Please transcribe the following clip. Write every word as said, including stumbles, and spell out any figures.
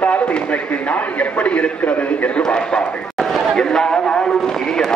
இன்றைக்கு நாள் எப்படி இருக்கிறது என்று பார்ப்பார்கள். எல்லா நாளும் இனிய.